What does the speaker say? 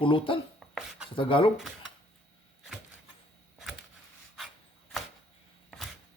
Pulutan sa Tagalog.